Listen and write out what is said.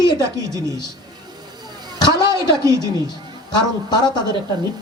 এটা কি জিনিস, খালা এটা কি জিনিস? কারণ তারা তাদের একটা।